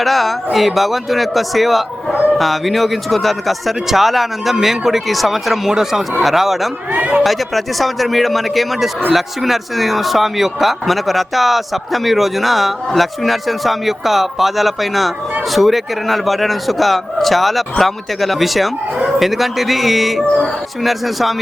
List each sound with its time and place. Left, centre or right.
0.0 s a man's voice: centre
6.9 s speech: right
7.2 s a man's voice: centre